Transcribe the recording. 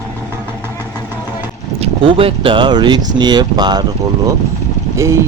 খুব একটা রিস্ক নিয়ে পার হলো এই।